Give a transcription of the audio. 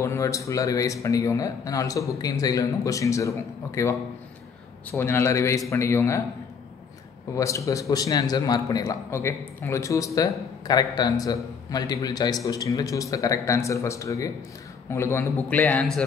One words ஃபுல்லாக revise பண்ணிக்கோங்க. And also book இன்சைட்லேருந்தும் questions இருக்கும். ஓகேவா? ஸோ கொஞ்சம் நல்லா ரிவைஸ் பண்ணிக்கோங்க. இப்போ first question answer mark பண்ணிடலாம். ஓகே, உங்களுக்கு choose the correct answer multiple choice கொஸ்டினில் choose the correct answer first இருக்குது. உங்களுக்கு வந்து புக்லேயே ஆன்சர்.